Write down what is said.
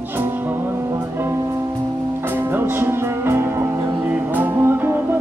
全捍衛，留住你，旁人如何話過不。